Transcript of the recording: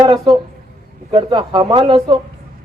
असो, इकडचा हमाल असो.